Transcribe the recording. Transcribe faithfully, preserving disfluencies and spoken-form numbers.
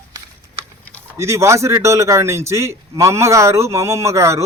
ఇది వాసిరెడ్డోళ్ళ కాడి నుంచి మా అమ్మగారు, మా అమ్మమ్మ గారు.